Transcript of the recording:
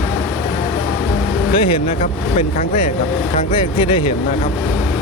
เคยเห็นนะครับเป็นครั้งแรกครับครั้งแรกที่ได้เห็นนะครับ